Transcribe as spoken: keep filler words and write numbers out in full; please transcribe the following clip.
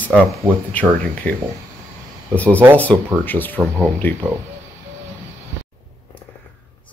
Up with the charging cable. This was also purchased from Home Depot.